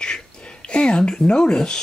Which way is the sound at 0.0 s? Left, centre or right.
Left.